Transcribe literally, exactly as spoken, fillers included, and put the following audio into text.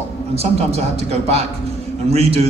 And sometimes I had to go back and redo.